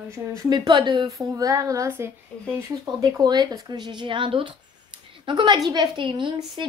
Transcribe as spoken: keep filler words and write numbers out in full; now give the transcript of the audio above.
Je, je mets pas de fond vert là, c'est juste pour décorer parce que j'ai rien d'autre. Donc on m'a dit B F T Gaming, c'est